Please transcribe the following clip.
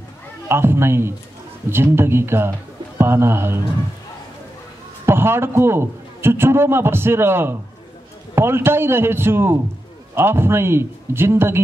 आफ्नै जिन्दगीका पानाहरू। पहाडको चुचुरोमा बसेर पल्टाइरहेछु आफ्नै जिन्दगी।